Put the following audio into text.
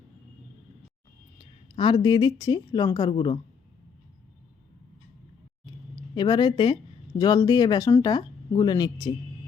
আর দিয়ে দিচ্ছি লঙ্কার গুঁড়ো। এবার এতে জল দিয়ে বেসনটা গুলে নিচ্ছি।